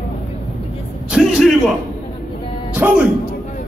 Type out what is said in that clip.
진실과 정의.